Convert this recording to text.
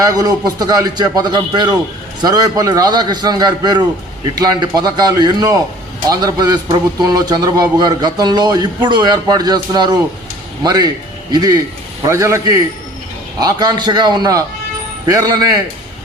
బ్యాగులు, పుస్తకాలు ఇచ్చే పథకం పేరు సర్వేపల్లి రాధాకృష్ణన్ గారి పేరు. ఇట్లాంటి పథకాలు ఎన్నో ఆంధ్రప్రదేశ్ ప్రభుత్వంలో చంద్రబాబు గారు గతంలో ఇప్పుడు ఏర్పాటు చేస్తున్నారు. మరి ఇది ప్రజలకి ఆకాంక్షగా ఉన్న పేర్లనే.